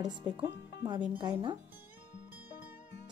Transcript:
ಆಡಿಸ್ಬೇಕು ಮಾವಿನಕಾಯಿನ.